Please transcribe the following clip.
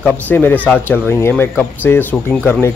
कब से मेरे साथ चल रही हैं, मैं कब से शूटिंग करने।